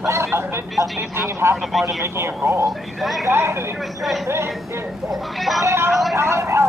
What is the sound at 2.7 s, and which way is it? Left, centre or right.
Speech, centre.